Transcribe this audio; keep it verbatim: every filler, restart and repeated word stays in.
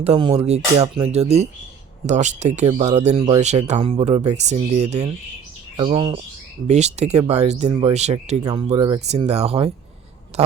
তো মুরগিকে আপনি যদি দশ থেকে বারো দিন বয়সে গামবোরো ভ্যাকসিন দিয়ে দেন এবং বিশ থেকে বাইশ দিন বয়সে একটি গামবোরো ভ্যাকসিন দেওয়া হয়।